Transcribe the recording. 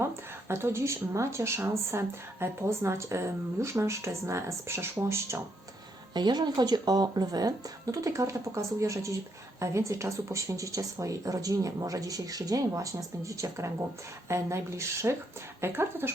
To dziś macie szansę poznać już mężczyznę z przeszłością. Jeżeli chodzi o lwy, no tutaj karta pokazuje, że dziś więcej czasu poświęcicie swojej rodzinie. Może dzisiejszy dzień właśnie spędzicie w kręgu najbliższych. Karta też